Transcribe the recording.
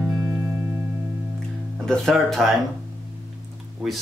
And the third time we